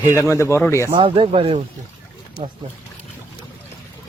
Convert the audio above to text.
এটার মধ্যে বড়ডি আছে। মাছ দেখ বাইরে উঠছে, মাছ না।